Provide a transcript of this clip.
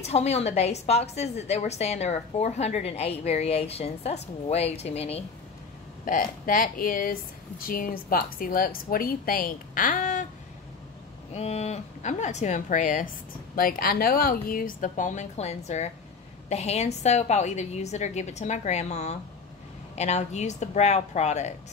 Told me on the base boxes that they were saying there were 408 variations. That's way too many. But that is June's Boxylux. What do you think? I'm not too impressed. Like, I know I'll use the foaming cleanser. The hand soap, I'll either use it or give it to my grandma. And I'll use the brow product.